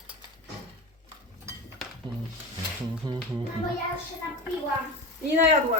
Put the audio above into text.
No bo ja już się napiłam. I najadła.